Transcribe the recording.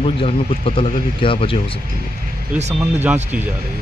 जांच में कुछ पता लगा कि क्या वजह हो सकती है? तो इस संबंध में जांच की जा रही है।